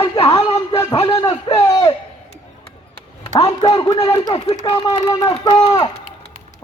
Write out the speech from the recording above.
हाल आमचे झाले नसते, आमच्यावर गुन्हेगारीचा सिक्का मारला नसता.